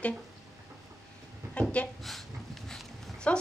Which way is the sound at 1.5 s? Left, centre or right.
Centre.